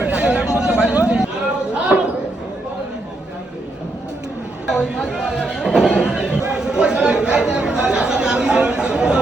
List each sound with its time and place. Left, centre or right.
0.0 s chatter: right
4.7 s chatter: centre